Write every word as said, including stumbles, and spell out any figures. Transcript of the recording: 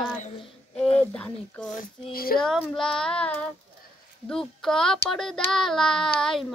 ए धानको सिरमला दुःख पर्दालाई।